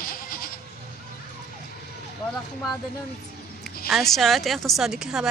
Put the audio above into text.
والا خو ما. از شرایط اقتصادی که خبر.